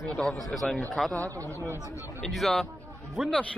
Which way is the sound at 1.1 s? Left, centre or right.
Right.